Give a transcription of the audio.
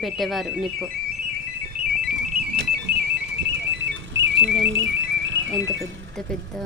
పెట్టేవారు నిప్పు. చూడండి ఎంత పెద్ద పెద్ద.